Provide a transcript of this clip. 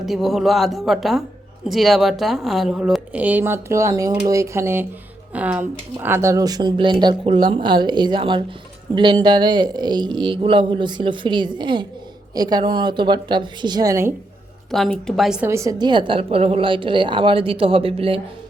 দিব হলো আদা বাটা, জিরা বাটা, আর হলো এইমাত্র আমি হলো এখানে আদা রসুন ব্লেন্ডার করলাম। আর এই যে আমার ব্লেন্ডারে এইগুলা হলো ছিল ফ্রিজ, হ্যাঁ, এ কারণে অতবারটা শিশায় নাই। তো আমি একটু বাইসা বাইসা দিয়ে তারপরে হলো এটারে আবার দিতে হবে।